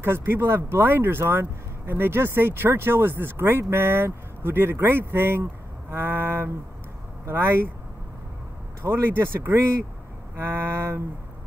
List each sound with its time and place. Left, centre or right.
0.0 s speech: right
8.8 s speech: right